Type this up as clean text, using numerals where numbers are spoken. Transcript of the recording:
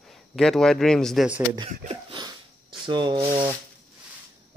Get wide rims, they said. So.